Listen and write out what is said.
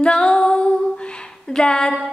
Know that.